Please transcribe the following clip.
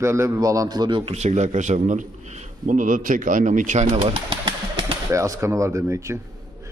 Bir bağlantıları yoktur sevgili arkadaşlar bunların. Bunda da tek ayna mı iki ayna var. Beyaz kanı var demek ki.